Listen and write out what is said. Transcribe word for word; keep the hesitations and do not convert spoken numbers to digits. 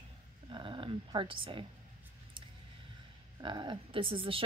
Um, hard to say. Uh, this is the